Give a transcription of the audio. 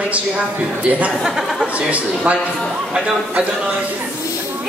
Makes you happy. Yeah, seriously. Like, I don't know if.